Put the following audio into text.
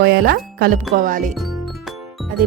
పోయేలా కలుపుకోవాలి. అది.